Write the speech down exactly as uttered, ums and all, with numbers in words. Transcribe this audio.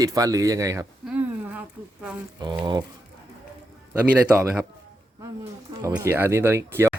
ติดฟันหรือยังไงครับ อืมเอาคือฟัง อ๋อ แล้วมีอะไรต่อไหมครับ ไม่มี โอเค อันนี้ตอนนี้เคี้ยว